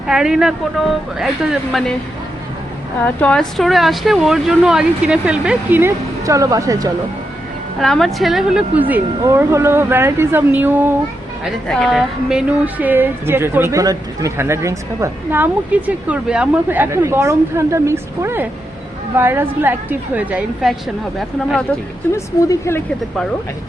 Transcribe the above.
Arena কোনো একটা মানে টয় স্টোরে আসলে ওর জন্য আগে কিনে ফেলবে, কিনে চলো বাসায় চলো। আর আমার ছেলে হলো কুজিন, ওর হলো varieties of new menu say check করবে। তুমি ঠান্ডা ড্রিঙ্কস খাবা? না, আম্মু কি চেক করবে? আম্মু এখন গরম ঠান্ডা মিক্স করে ভাইরাসগুলো অ্যাক্টিভ হয়ে যায়, ইনফেকশন হবে। এখন আমরা অত তুমি স্মুদি খেলে খেতে পারো।